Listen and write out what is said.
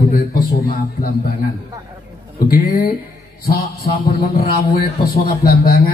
Pesona Blambangan. Oke, sampun rawuhe Pesona Blambangan.